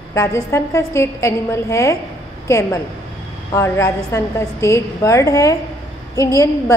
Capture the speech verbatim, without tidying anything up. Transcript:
राजस्थान का state animal है camel और राजस्थान का स्टेट बर्ड है इंडियन।